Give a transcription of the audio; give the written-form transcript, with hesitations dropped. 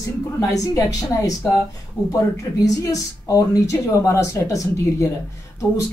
Synchronising action है इसका, ऊपर ट्रेपीजियस और नीचे जो हमारा स्टेटस इंटीरियर है, तो उसके।